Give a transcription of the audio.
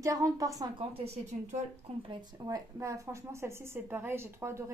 40 par 50 et c'est une toile complète. Ouais, bah franchement celle-ci c'est pareil, j'ai trop adoré.